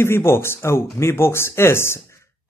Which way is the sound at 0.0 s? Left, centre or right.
Left.